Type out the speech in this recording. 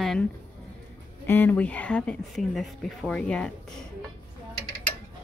And we haven't seen this before yet.